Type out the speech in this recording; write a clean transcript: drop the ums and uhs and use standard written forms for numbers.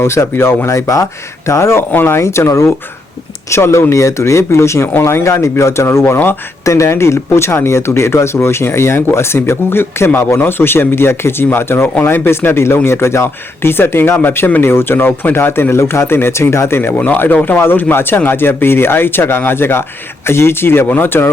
တော်ဆက်ပြီးတော့ဝင်လိုက်ပါ။ဒါကတော့ online ကျွန်တော်တို့ shop လုပ်နေတဲ့သူတွေပြီးလို့ရှိရင် online ကနေပြီးတော့ကျွန်တော်တို့ပေါ့နော်သင်တန်းတွေပို့ချနေတဲ့သူတွေအတွက်ဆိုလို့ရှိရင်အရမ်းကိုအဆင်ပြေခုခေတ်မှာပေါ့နော် social media ခေတ်ကြီးမှာကျွန်တော် online business တွေလုပ်နေတဲ့အတွက်ကြောင့်ဒီ setting ကမဖြစ်မနေကိုကျွန်တော်ဖွင့်ထားသင့်တယ်လုပ်ထားသင့်တယ်ချိန်ထားသင့်တယ်ပေါ့နော်အဲ့တော့ပထမဆုံးဒီမှာအချက်၅ချက်ပေးတယ်အဲ့ဒီအချက်က၅ချက်ကအရေးကြီးတယ်ပေါ့နော်ကျွန်တော်